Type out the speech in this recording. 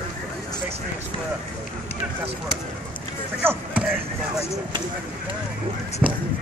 Face me and square up. Now square up. Go. There you go, right there.